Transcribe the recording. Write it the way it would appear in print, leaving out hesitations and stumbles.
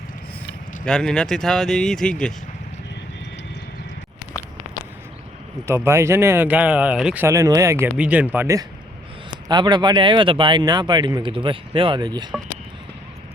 ઘરની નથી થવા દેવી એ થઈ ગઈ. તો ભાઈ છે ને રિક્ષા લઈને વયા ગયા બીજાને પાડે. આપણે પાડે આવ્યા તો ભાઈ ના પાડી. મેં કીધું ભાઈ રેવા દેજે.